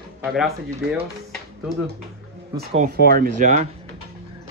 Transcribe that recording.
Com a graça de Deus, tudo nos conformes já.